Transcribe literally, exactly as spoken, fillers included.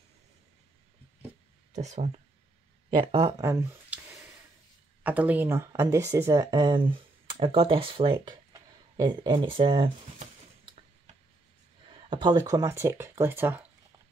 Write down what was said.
This one. Yeah, oh, um, Adelina. And this is a, um, a goddess flake. It, and it's a, a polychromatic glitter.